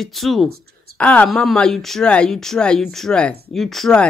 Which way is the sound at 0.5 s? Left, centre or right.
Right.